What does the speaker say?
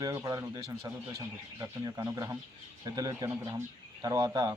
ఉపయోగపడాలనే ఉద్దేశం, సదుద్దేశంతో దత్తుని యొక్క అనుగ్రహం, పెద్దల యొక్క అనుగ్రహం, తర్వాత.